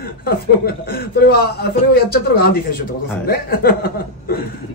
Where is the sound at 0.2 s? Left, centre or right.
Left.